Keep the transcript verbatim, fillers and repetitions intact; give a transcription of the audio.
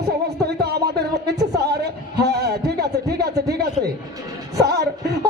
সমস্তই তো আমাদের রয়েছে স্যার। হ্যাঁ, ঠিক আছে, ঠিক আছে, ঠিক আছে স্যার।